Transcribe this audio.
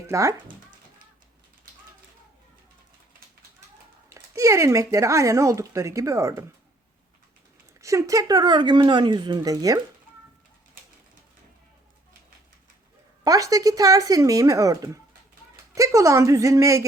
Diğer ilmekleri aynen oldukları gibi ördüm. Şimdi tekrar örgümün ön yüzündeyim. Baştaki ters ilmeğimi ördüm. Tek olan düz ilmeğe